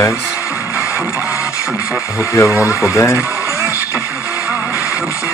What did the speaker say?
Guys. I hope you have a wonderful day.